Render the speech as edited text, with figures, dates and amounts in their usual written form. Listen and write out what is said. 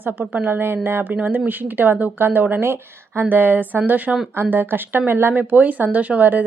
Support பண்ணலன்னா என்ன அப்படின்னு வந்து மிஷின் கிட்ட வந்து உட்கார்ந்த உடனே அந்த சந்தோஷம், அந்த கஷ்டம் எல்லாமே போய் சந்தோஷம் வருது.